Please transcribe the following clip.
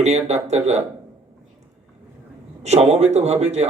Junior ডাক্তাররা সমবেতভাবে যে।